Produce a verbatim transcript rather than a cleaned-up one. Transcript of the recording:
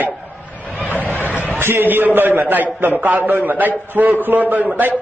ព្យាយាមដូចម្ដេច តម្កល់ដូចម្ដេច ធ្វើខ្លួនដូចម្ដេច។